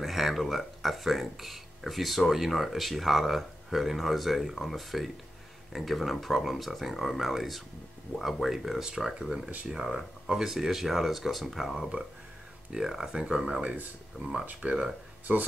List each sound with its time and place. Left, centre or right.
0.0 s speech: centre
13.1 s speech: centre
14.2 s speech: centre
14.6 s speech: centre